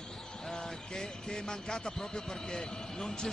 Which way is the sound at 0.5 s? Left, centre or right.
Left.